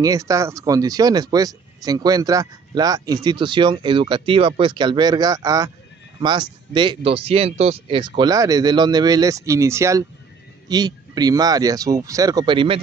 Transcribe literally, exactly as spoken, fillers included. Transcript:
En estas condiciones, pues, se encuentra la institución educativa, pues, que alberga a más de doscientos escolares de los niveles inicial y primaria. Su cerco perimétrico.